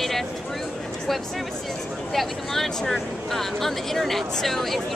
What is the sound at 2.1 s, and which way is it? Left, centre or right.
Speech, centre.